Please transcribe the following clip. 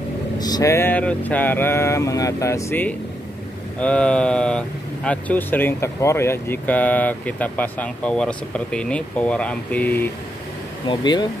Share cara mengatasi acu sering tekor ya jika kita pasang power seperti ini, power ampli mobil.